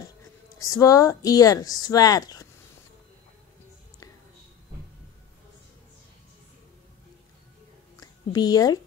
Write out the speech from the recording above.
स्व year, swear. Beer.